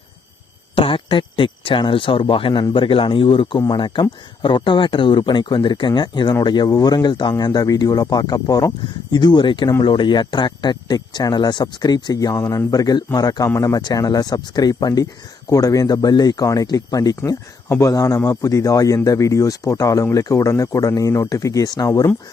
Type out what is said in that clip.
Tractor tech channel சார்பாக நண்பர்கள் அனைவருக்கும் வணக்கம். ரொட்டவேட்டர் விற்பனைக்கு வந்திருக்குங்க. இதனுடைய விவரங்கள் தாங்க இந்த வீடியோவில் பார்க்க போகிறோம். இதுவரைக்கும் நம்மளுடைய டிராக்டர் டெக் சேனலை சப்ஸ்கிரைப் செய்யாத நண்பர்கள் மறக்காமல் நம்ம சேனலை சப்ஸ்கிரைப் பண்ணி கூடவே இந்த பெல் ஐக்கானை கிளிக் பண்ணிக்கோங்க. அப்போ தான் நம்ம புதிதாக எந்த வீடியோஸ் போட்டாலும் உங்களுக்கு உடனுக்குடனே நோட்டிஃபிகேஷனாக வரும்.